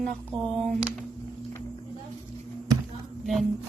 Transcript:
Akong then.